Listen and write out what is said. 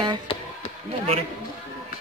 Come on, buddy.